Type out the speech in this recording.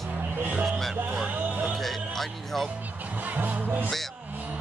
It was meant for. Okay, I need help. Bam.